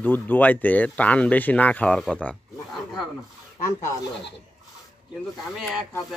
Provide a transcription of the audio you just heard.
দুধ দোয়াইতে টান বেশি না খাওয়ার কথা। টান খাবে না, টান খাওয়ালো কিন্তু আমি এক হাতে।